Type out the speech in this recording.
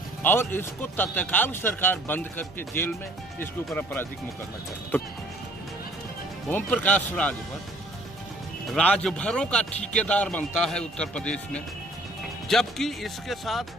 और इसको तत्काल सरकार बंद करके जेल में इसके ऊपर आपराधिक मुकदमा करे। तो ओम प्रकाश राजभर राजभरों का ठेकेदार बनता है उत्तर प्रदेश में, जबकि इसके साथ।